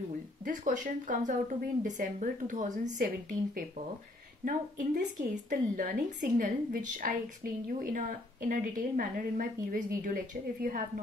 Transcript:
Rule. This question comes out to be in December 2017 paper. Now in this case, the learning signal, which I explained you in a detailed manner in my previous video lecture, if you have